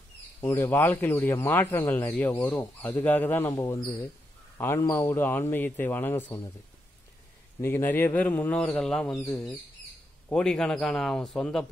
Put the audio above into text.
உன்னுடைய வாழ்க்கையிலுடைய மாற்றங்கள் நிறைய வரும். அதுக்காக தான் நம்ம வந்து ஆன்மாவோடு ஆன்மீகத்தை வணங்க சொன்னது. இன்றைக்கி நிறைய பேர் முன்னோர்கள்லாம் வந்து கோடிக்கணக்கான அவன் சொந்த